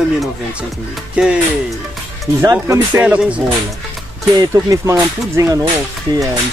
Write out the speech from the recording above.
Amianao 25 000 ke. Iza bôka misy elako vola. Ke tokony efa magnampody zegny anao satria.